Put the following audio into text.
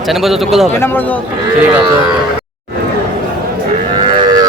4 নম্বর যোগাযোগ করলে হবে। এই নম্বরে। ঠিক আছে, ওকে।